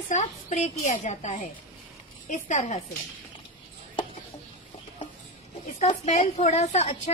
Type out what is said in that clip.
साथ स्प्रे किया जाता है इस तरह से। इसका स्मेल थोड़ा सा अच्छा।